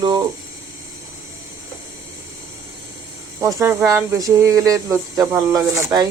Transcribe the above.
মশলার ঘ্রাণ বেশি হয়ে গেলে লতিটা ভালো লাগে না, তাই।